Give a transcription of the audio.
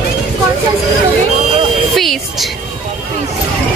कौन सा ice cream? Feast.